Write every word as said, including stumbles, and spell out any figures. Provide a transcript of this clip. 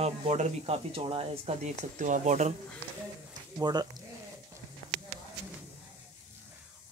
Border भी काफ़ी चौड़ा है इसका, देख सकते हो आप बॉर्डर बॉर्डर।